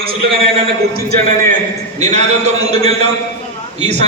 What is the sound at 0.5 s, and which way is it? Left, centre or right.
Speech, right.